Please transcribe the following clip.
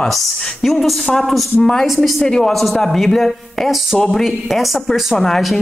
E um dos fatos mais misteriosos da Bíblia é sobre essa personagem.